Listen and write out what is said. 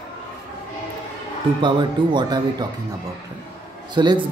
2 power 2, what are we talking about, right? So let's